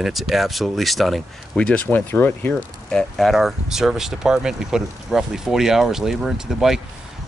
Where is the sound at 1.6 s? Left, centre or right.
Centre.